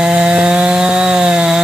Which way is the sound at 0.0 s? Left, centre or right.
Centre.